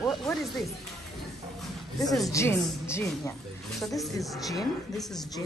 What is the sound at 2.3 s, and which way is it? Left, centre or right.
Speech, centre.